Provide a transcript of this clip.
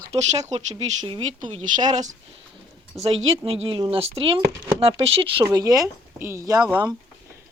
Хто ще хоче більшої відповіді, ще раз зайдіть неділю на стрім, напишіть, що ви є, і я вам.